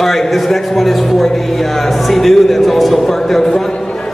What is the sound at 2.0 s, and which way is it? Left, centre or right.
Speech, centre.